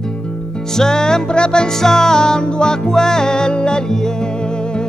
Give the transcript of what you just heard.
Sempre pensando a quelle lieve.